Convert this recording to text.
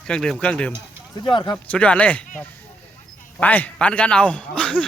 เครื่องดื่มเครื่องดื่ม สุดยอดครับ สุดยอดเลย ครับ ไปปันกันเอา